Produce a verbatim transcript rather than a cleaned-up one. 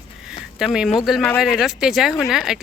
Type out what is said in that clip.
તમે મોગલમાં વારે રસ્તે જાઓ ને.